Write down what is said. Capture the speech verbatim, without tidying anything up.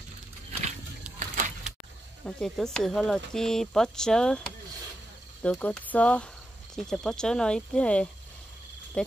Chị tôi xử họ là chi bắt chơi tôi có cho chị cho bắt chơi nó ít đi.